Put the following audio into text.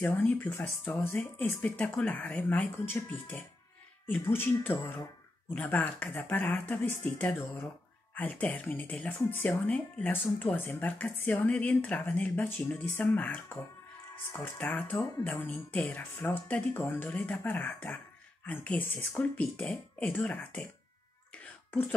Più fastose e spettacolari mai concepite, il Bucintoro, una barca da parata vestita d'oro. Al termine della funzione, la sontuosa imbarcazione rientrava nel bacino di San Marco, scortato da un'intera flotta di gondole da parata, anch'esse scolpite e dorate. Purtroppo